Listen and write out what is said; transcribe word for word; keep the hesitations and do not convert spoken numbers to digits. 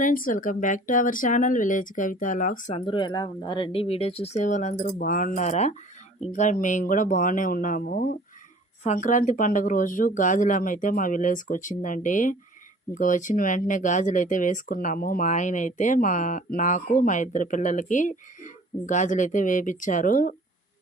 Friends, welcome back to our channel Village Kavitha Vlogs. అందరూ ఎలా ఉన్నారండి? వీడియో చూసే వాళ్ళందరూ బాగున్నారా? ఇంకా మేము కూడా బాగానే ఉన్నాము. సంక్రాంతి పండుగ రోజు గాజులమ్మ అయితే మా విలేజ్కి వచ్చిందండి. ఇంకా వచ్చిన వెంటనే గాజులు అయితే వేసుకున్నాము. మా ఆయన అయితే మా నాకు మా ఇద్దరు పిల్లలకి గాజులు అయితే వేపించారు.